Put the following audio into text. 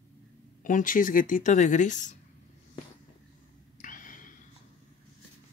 Un chisguetito de gris.